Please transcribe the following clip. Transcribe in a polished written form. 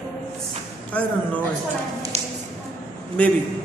I don't know. Maybe.